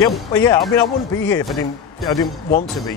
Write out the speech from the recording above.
Yeah, well, yeah. I mean, I wouldn't be here if I didn't want to be.